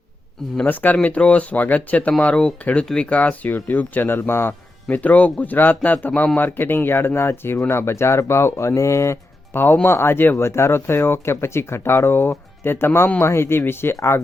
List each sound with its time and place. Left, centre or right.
0.5 s speech: centre; by 14.2 s left